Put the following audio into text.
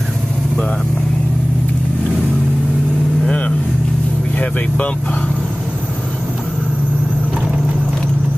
But yeah, we have a bump.